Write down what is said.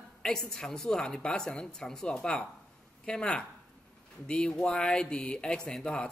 ？x 常数哈，你把它想成常数好不好？可以吗？dy dx 等于多少？